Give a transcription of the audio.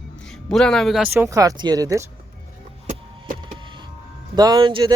Bura navigasyon kart yeridir. Daha önce de